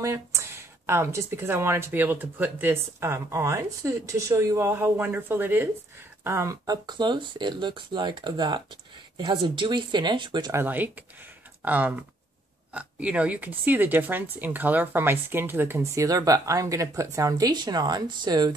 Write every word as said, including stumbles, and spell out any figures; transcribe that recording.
Um, just because I wanted to be able to put this um, on so, to show you all how wonderful it is. Um, up close, it looks like that. It has a dewy finish, which I like. Um, you know, you can see the difference in color from my skin to the concealer, but I'm gonna put foundation on so